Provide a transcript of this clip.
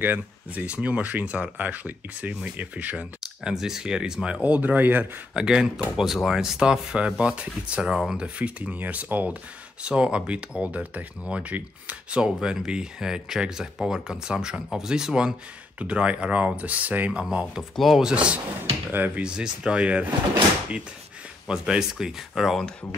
Again, these new machines are actually extremely efficient. And this here is my old dryer, again top of the line stuff, but it's around 15 years old, so a bit older technology. So when we check the power consumption of this one to dry around the same amount of clothes, with this dryer it was basically around